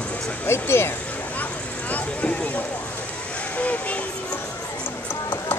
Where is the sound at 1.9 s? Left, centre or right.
Left.